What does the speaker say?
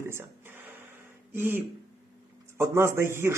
І одна з найгірших.